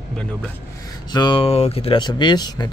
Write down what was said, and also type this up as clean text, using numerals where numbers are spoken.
Bulan 12. So kita dah servis. Nanti.